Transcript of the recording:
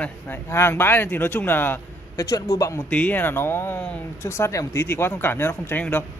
Này, đấy, hàng bãi thì nói chung là cái chuyện bụi bặm một tí hay là nó trước sát nhẹ một tí thì quá thông cảm nha, nó không tránh được đâu.